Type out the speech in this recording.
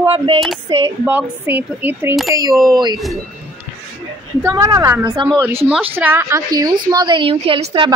Rua B e C, box 138. Então bora lá, meus amores, mostrar aqui os modelinhos que eles trabalham.